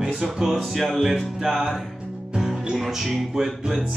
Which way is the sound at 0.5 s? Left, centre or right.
Centre.